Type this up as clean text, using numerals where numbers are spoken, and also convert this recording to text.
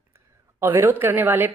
और विरोध करने वाले।